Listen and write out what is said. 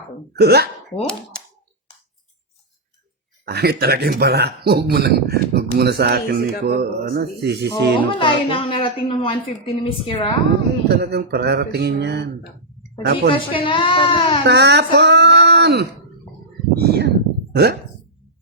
Ha? Oh? Pangit talaga yung bara. Huwag mo na sa akin, Nico. Ano, sisisino pa Oo, malayo ako. na ang narating ng 150 ni Miss Kira. Ay, talagang pararatingin yan. Tapon. Pag-gcash ka na. Tapon! Yan. Ha?